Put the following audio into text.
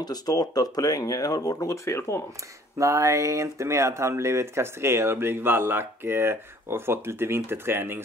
Inte startat på länge. Har det varit något fel på honom? Nej, inte mer att han blivit kastrerad och blivit vallack och fått lite vinterträning.